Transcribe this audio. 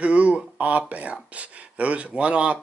Two op amps. Those one op